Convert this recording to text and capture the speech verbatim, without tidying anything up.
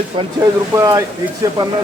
पंचेचाळीस रुपये, एकशे पन्नास.